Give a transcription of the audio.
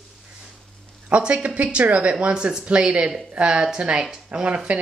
I'll take a picture of it once it's plated tonight. I want to finish.